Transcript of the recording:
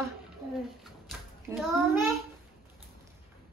Lawm e.